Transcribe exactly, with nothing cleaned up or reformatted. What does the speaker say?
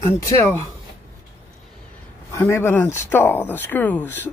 until I'm able to install the screws.